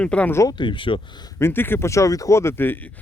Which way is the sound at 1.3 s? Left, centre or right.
Left.